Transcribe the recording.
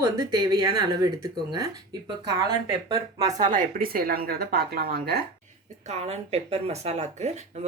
வந்து தேவையான அளவு எடுத்துக்கோங்க. இப்போ காளான் பெப்பர் மசாலா எப்படி செய்யலாங்கிறத பார்க்கலாம் வாங்க. காளான் பெப்பர் மசாலாக்கு நம்ம